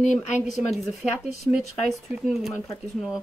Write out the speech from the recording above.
Nehme eigentlich immer diese Fertig-Milchreistüten, wo man praktisch nur